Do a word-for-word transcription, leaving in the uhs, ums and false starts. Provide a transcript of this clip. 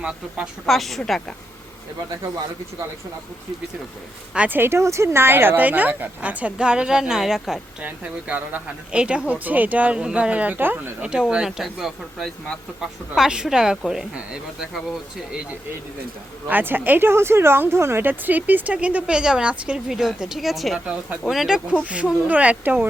মাত্র পাঁচশো টাকা। পাঁচশো টাকা। এবার দেখাবো আরো কিছু কালেকশন আপু থ্রি পিসের উপরে। আচ্ছা, এটা হচ্ছে নায়রা, তাই না? আচ্ছা, গারারা নায়রা কাট। প্যান্ট থাকবে গারারা হান্ড্রেড। এটা হচ্ছে এটার গারারাটা, এটা ওড়নাটা। থাকবে অফার প্রাইস মাত্র পাঁচশো টাকা। পাঁচশো টাকা করে। হ্যাঁ, এবার দেখাবো হচ্ছে এই যে এই ডিজাইনটা। আচ্ছা, এটা হচ্ছে রংধনু, এটা থ্রি পিসটা কিন্তু পেয়ে যাবেন আজকের ভিডিওতে, ঠিক আছে? ওড়নাটা খুব সুন্দর একটা।